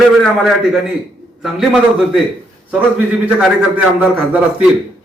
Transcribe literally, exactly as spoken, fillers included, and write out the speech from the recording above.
वेळी आम्हाला या ठिकाणी चांगली मदत होते. सर्वच बीजेपीचे कार्यकर्ते, आमदार, खासदार असतील.